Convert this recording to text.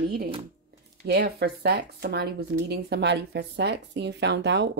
Meeting. Yeah, for sex. Somebody was meeting somebody for sex and you found out.